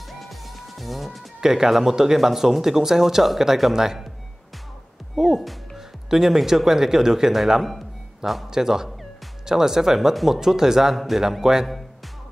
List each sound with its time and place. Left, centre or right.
0.2 s music: centre
1.4 s speech: centre
5.1 s speech: centre
11.0 s speech: centre